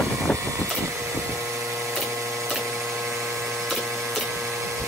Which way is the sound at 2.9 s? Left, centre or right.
Right.